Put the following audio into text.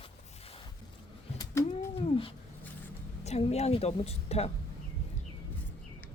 장미향이 너무 좋다.